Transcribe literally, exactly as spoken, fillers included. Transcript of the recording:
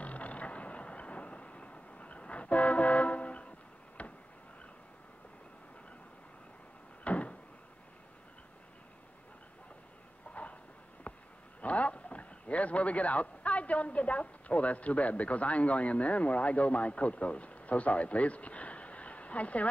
Well, here's where we get out. I don't get out. Oh, that's too bad, because I'm going in there, and where I go, my coat goes. So sorry, please. I stay